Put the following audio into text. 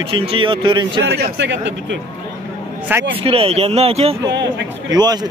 3 yo 4 Katta katta butun. 8 kilo ekanda aka. Yuvosh.